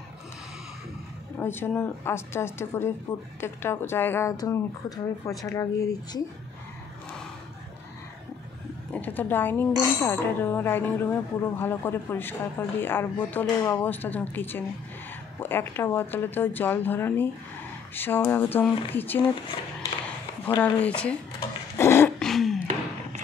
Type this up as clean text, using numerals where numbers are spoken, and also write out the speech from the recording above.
ওই জন্য আস্তে আস্তে করে প্রত্যেকটা জায়গা একদম নিখুঁতভাবে পোছা লাগিয়ে দিচ্ছি। এটা তো ডাইনিং রুমটা, এটা ডাইনিং রুমে পুরো ভালো করে পরিষ্কার করে দিই। আর বোতলের অবস্থা যেমন কিচেনে একটা বোতলেতেও জল ধরা নেই, সব একদম কিচেনে ভরা রয়েছে।